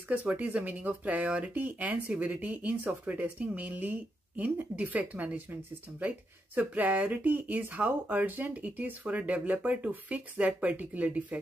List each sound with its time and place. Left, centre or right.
0.1 s speech: right